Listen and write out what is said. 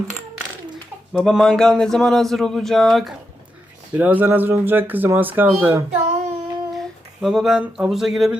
Baba, mangal ne zaman hazır olacak? Birazdan hazır olacak kızım, az kaldı. Dong. Baba, ben havuza girebilir